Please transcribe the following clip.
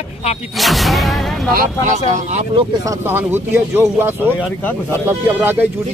आप इतिहास आप लोग के साथ सहानुभूति है, जो हुआ सो मतलब कि अब रह गई।